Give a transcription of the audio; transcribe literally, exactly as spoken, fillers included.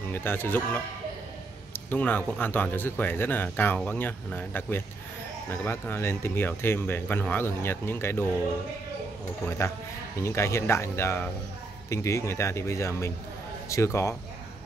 Người ta sử dụng đó lúc nào cũng an toàn cho sức khỏe rất là cao các bác nhá. Đấy, đặc biệt là các bác lên tìm hiểu thêm về văn hóa của người Nhật, những cái đồ của người ta, thì những cái hiện đại người ta, tinh túy của người ta thì bây giờ mình chưa có.